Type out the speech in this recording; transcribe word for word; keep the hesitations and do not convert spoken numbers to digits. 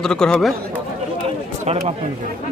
কতটুকু হবে? সাড়ে পাঁচ।